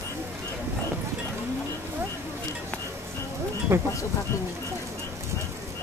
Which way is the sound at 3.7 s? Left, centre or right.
Right.